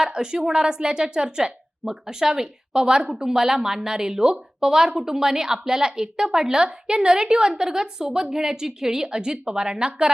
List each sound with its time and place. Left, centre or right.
0.0 s a woman's voice: centre